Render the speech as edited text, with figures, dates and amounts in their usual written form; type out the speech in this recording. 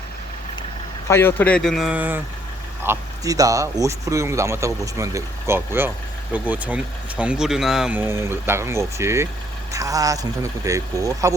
타이어 트레드는 앞뒤 다 50% 정도 남았다고 보시면 될 것 같고요. 그리고 전구류나 뭐 나간 거 없이 다 정상적으로 되어 있고 하부.